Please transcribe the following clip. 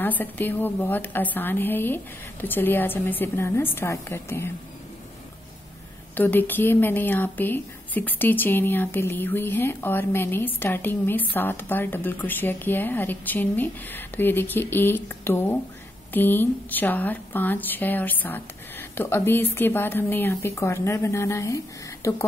सकते हो, बहुत आसान है ये। तो चलिए आज हम इसे बनाना स्टार्ट करते हैं। तो देखिए मैंने यहाँ पे 60 चेन यहाँ पे ली हुई है और मैंने स्टार्टिंग में 7 बार डबल क्रोशिया किया है हर एक चेन में। तो ये देखिए 1 2 3 4 5 6 और 7। तो अभी इसके बाद हमने यहाँ पे कॉर्नर बनाना है। तो